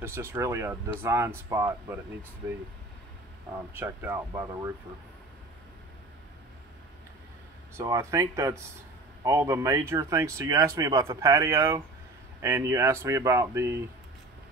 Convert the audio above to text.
It's just really a design spot, but it needs to be checked out by the roofer. So I think that's all the major things. So you asked me about the patio, and you asked me about the